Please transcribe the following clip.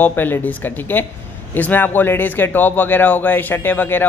Top है ladies का, ठीक है। इसमें आपको लेडीज़ के टॉप वगैरह हो गए, शर्टें वगैरह।